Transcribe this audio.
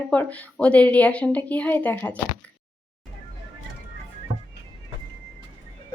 তারপর ওদের রিয়াকশানটা কী হয় দেখা যাক।